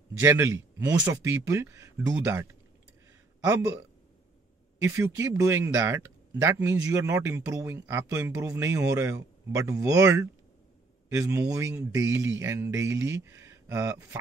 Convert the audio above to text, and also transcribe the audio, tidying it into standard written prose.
Generally most of people do that. अब if you keep doing that, that means you are not improving. आप तो improve नहीं हो रहे हो, but world is moving daily and daily.